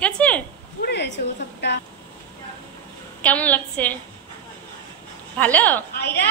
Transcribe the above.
ঠিক আছে, পুড়ে গেছে ও সবটা। কেমন লাগছে? ভালো?